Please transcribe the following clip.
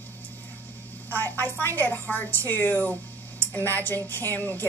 I find it hard to imagine Kim.